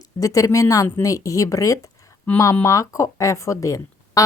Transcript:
Детермінантний гібрид Мамако F1.